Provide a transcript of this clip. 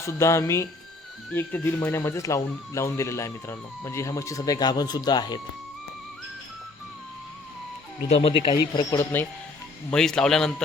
सुद्धा आम्ही 1 ते 1.5 महिन्यामध्येच लावून लावून दिलेला आहे मित्रांनो. म्हणजे ह्या म्हशी सध्या गाभणसुद्धा आहेत. दुधामध्ये काही फरक पडत नाही म्हैस लावल्यानंतर.